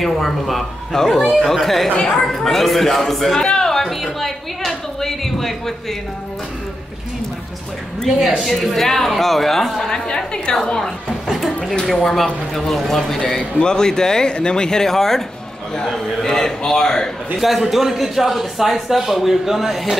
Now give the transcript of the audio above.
Warm them up. Oh, okay. They are I just the opposite. No, I mean, like, we had the lady, like, with the, you know, with the cane, like, just, like, really getting down. Oh, yeah? And I think they're warm. I think they warm up with a little lovely day. Lovely day, and then we hit it hard. Yeah, we hit it hard. Guys, we're doing a good job with the side step, but we're gonna hit